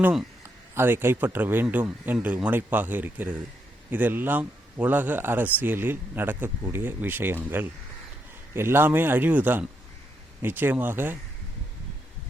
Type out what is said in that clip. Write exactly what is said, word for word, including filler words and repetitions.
இன்னும் அதை கைப்பற்ற வேண்டும் என்று முனைப்பாக இருக்கிறது. இதெல்லாம் உலக அரசியலில் நடக்கக்கூடிய விஷயங்கள். எல்லாமே அழிவுதான் நிச்சயமாக.